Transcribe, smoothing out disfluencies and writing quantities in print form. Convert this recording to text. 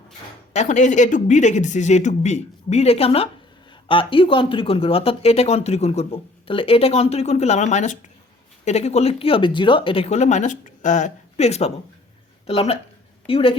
এখন এই এটুক বি রেখে দিচ্ছি, যে এটুক বি, বি রেখে আমরা ইউকে অন্তরীকরণ করবো, অর্থাৎ এটাকে অন্তরীকরণ করবো। তাহলে এটাকে অন্তরীকরণ করলে আমরা মাইনাস, এটাকে করলে কী হবে? জিরো। এটাকে করলে -2x পাবো। তাহলে আমরা ইউ রেখে।